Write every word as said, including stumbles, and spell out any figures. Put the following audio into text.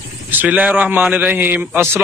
बिस्मिल्लाहिर्रहमानिर्रहीम। अस्सलाम।